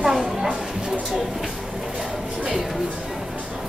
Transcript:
参ります。